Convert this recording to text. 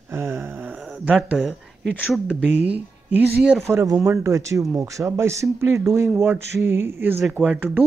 that it should be easier for a woman to achieve moksha by simply doing what she is required to do.